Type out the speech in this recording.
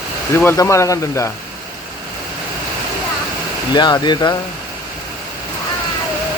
ഇതുപോലത്തെ മഴ കണ്ടിട്ടുണ്ടാ? ഇല്ല, ആദ്യമായിട്ടാ.